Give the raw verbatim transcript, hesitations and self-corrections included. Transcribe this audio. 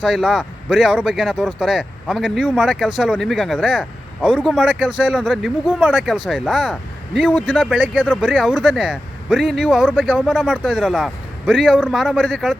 ಇಲ್ಲ, ಬರೀ ಅವ್ರ ಬಗ್ಗೆನೇ ತೋರಿಸ್ತಾರೆ. ಆಮೇಲೆ ನೀವು ಮಾಡೋ ಕೆಲಸ ಅಲ್ವ ನಿಮಗೆ? ಹಂಗಾದ್ರೆ ಅವ್ರಿಗೂ ಮಾಡೋ ಕೆಲಸ ಇಲ್ಲ ಅಂದರೆ ನಿಮಗೂ ಮಾಡೋ ಕೆಲಸ ಇಲ್ಲ. ನೀವು ದಿನ ಬೆಳಗ್ಗೆ ಆದ್ರೆ ಬರೀ ಅವ್ರದ್ದೇ, ಬರೀ ನೀವು ಅವ್ರ ಬಗ್ಗೆ ಅವಮಾನ ಮಾಡ್ತಾ ಇದ್ರಲ್ಲ, ಬರೀ ಅವ್ರ ಮಾನ ಮರ್ಯಾದೆ ಕಳ್.